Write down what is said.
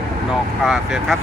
ดอกเสียชัด